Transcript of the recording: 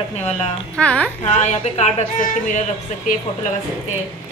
रखने वाला. हाँ, यहाँ पे कार्ड रख सकते, मिरर रख सकते हैं, फोटो लगा सकते हैं.